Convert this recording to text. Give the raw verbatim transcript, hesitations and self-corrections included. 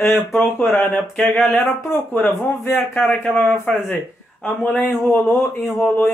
É, procurar, né? Porque a galera procura. Vamos ver a cara que ela vai fazer. A mulher enrolou, enrolou.